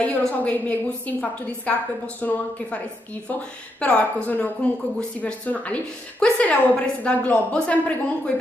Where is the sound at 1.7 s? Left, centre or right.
Centre.